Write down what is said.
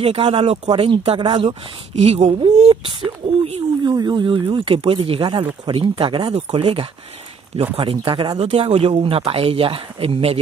Llegar a los 40 grados y digo, ups, uy, uy, uy, uy, uy, uy, que puede llegar a los 40 grados, colega. Los 40 grados te hago yo una paella en medio.